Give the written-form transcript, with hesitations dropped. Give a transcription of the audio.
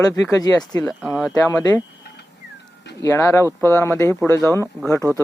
फळपिकं जी असतील त्यामध्ये येणाऱ्या उत्पादनामध्येही पुढे जाऊन घट होत.